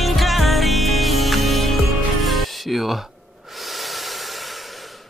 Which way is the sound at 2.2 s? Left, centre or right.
Centre.